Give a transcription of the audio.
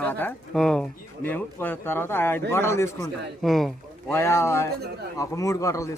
తర్వాత మేము తర్వాత 5 కోటలు తీసుకుంటాం. ఒక 3 కోటలు.